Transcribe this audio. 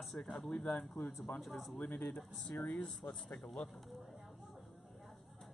I believe that includes a bunch of his limited series. Let's take a look.